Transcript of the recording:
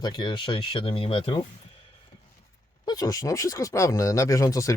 Takie 6-7 mm. No cóż, no wszystko sprawne. Na bieżąco.